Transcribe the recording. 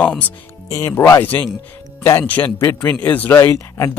Comes amid rising tension between Israel and the